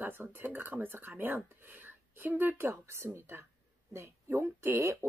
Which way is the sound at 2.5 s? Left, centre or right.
Right.